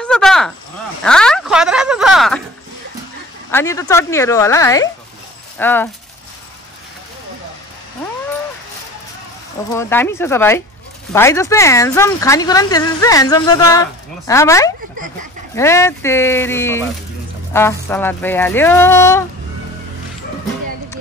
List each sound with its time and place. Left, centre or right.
0.0 s speech: centre
3.5 s speech: centre
9.7 s speech: centre